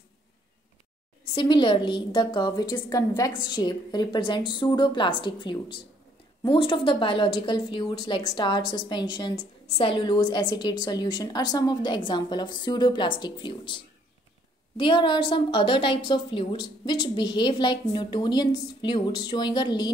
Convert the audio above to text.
Similarly, the curve which is convex shape represents pseudoplastic fluids. Most of the biological fluids like starch suspensions, cellulose acetate solution are some of the example of pseudoplastic fluids. There are some other types of fluids which behave like Newtonian fluids showing a linear